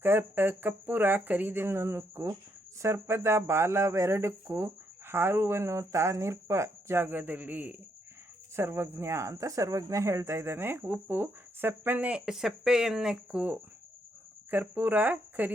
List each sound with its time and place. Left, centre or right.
0.0 s speech: right
8.5 s speech: right
12.0 s speech: centre
14.5 s speech: right